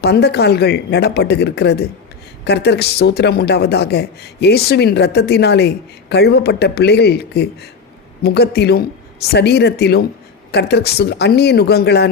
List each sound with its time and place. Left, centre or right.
0.0 s speech: left